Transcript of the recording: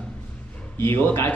而嗰個解。